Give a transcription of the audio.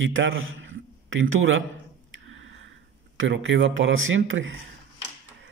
Quitar pintura, pero queda para siempre.